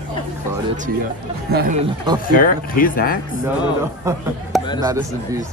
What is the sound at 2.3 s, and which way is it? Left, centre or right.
Speech, left.